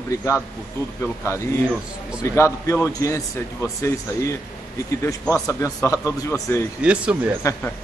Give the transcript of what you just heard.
Obrigado por tudo, pelo carinho. Obrigado pela audiência de vocês aí. E que Deus possa abençoar todos vocês. Isso mesmo.